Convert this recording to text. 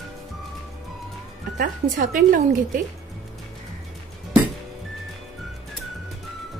आता झाकण लावून घेते.